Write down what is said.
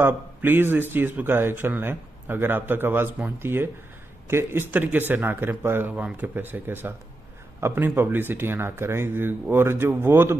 आप प्लीज़ इस चीज़ का एक्शन लें, अगर आप तक आवाज़ पहुंचती है, कि इस तरीके से ना करें अवाम के पैसे के साथ, अपनी पब्लिसिटी ना करें। और जो वो तो।